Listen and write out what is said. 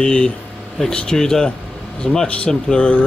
The extruder is a much simpler